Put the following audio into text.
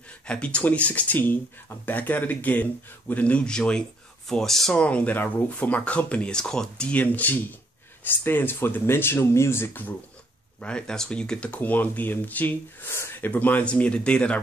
Happy 2016. I'm back at it again with a new joint for a song that I wrote for my company. It's called DMG. Stands for Dimensional Music Group, right? That's where you get the Kuwang DMG. It reminds me of the day that I